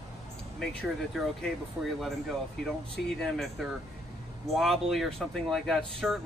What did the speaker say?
Make sure that they're okay before you let them go. If you don't see them, if they're wobbly or something like that, certainly.